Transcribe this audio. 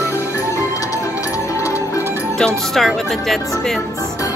Don't start with the dead spins.